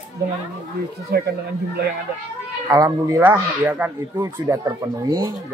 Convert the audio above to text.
Dengan disesuaikan dengan jumlah yang ada. Alhamdulillah ya kan itu sudah terpenuhi.